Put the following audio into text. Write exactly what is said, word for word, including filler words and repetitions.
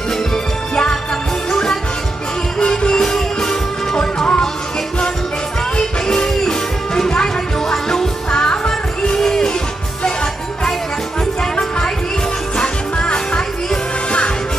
อยากจะมีธุรกิจดีดีๆอดออมเก็บเงินได้สี่ปี จึงย้ายมาอยู่อนุสาวรีย์เลยตัดสินใจตัดสินใจมาขายดีที่ฉันมาขายดีขายดี